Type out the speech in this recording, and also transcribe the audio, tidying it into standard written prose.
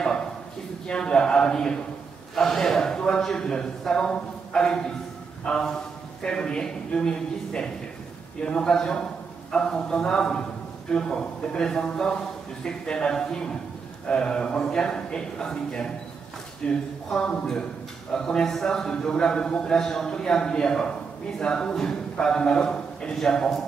Qui se tiendra à venir après la clôture du salon Halieutis en février 2017 et une occasion incontournable pour les représentants du secteur maritime marocain et africain de prendre connaissance du programme de coopération triangulaire mis en œuvre par le Maroc et le Japon.